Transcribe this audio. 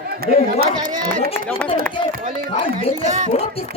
अरे वा, running with the wicket. काय याचं स्वरूप दिसतंय.